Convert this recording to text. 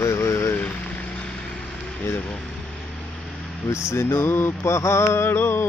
ये देखो, हुस्नो पहाड़ों।